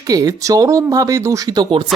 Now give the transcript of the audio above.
চরমভাবে দূষিত করছে।